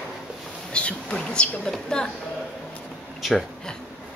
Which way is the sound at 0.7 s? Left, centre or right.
Left.